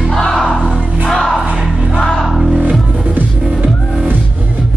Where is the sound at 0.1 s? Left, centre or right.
Centre.